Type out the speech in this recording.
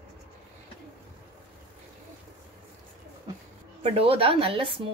ഇപ്പോൾ ഡോ ദാ നല്ല